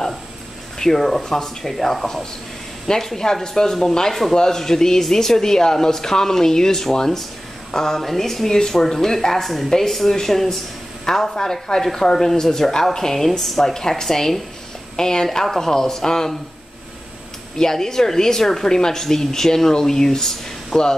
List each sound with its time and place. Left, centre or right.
0.7 s a woman's voice: centre
17.6 s a woman's voice: centre